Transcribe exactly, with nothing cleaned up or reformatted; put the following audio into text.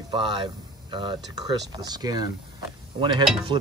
Five uh, to crisp the skin. I went ahead and flipped.